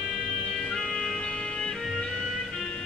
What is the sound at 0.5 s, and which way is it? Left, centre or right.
Music, centre.